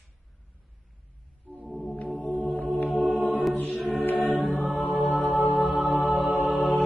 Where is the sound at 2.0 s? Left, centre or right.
Left.